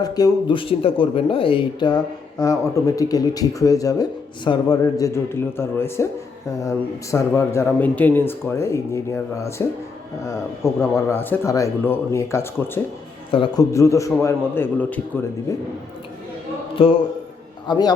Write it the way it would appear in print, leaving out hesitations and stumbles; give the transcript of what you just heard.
কেউ দুশ্চিন্তা করবেন না, এইটা অটোমেটিক্যালি ঠিক হয়ে যাবে। সার্ভারের যে জটিলতা রয়েছে, সার্ভার যারা মেনটেনেন্স করে, ইঞ্জিনিয়াররা আছে, প্রোগ্রামাররা আছে, তারা এগুলো নিয়ে কাজ করছে। তারা খুব দ্রুত সময়ের মধ্যে এগুলো ঠিক করে দিবে। তো আমি।